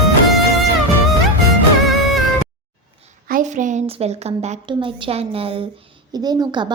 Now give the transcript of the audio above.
Hi friends, welcome back to my channel. ಇದೇನು ಕಬಾಬ್.